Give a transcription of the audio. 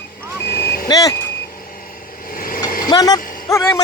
นี่ เหมือนรถเองมัน